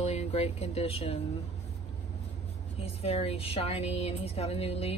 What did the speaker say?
Really in great condition. He's very shiny and he's got a new leaf.